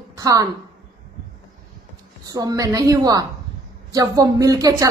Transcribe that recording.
उत्थान स्वयं में नहीं हुआ, जब वो मिलके चला।